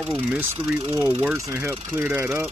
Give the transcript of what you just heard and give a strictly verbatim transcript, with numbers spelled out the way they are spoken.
Mystery oil works and help clear that up.